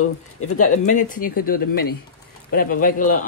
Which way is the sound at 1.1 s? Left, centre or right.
Left.